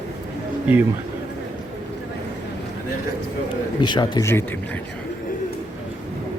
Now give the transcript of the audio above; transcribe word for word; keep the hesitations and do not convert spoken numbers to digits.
Їм мішати жити, блядь.